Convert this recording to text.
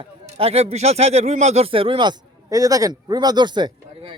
একটা বিশাল সাইজের রুই মাছ ধরছে, রুই মাছ। এই যে দেখেন রুই মাছ ধরছে।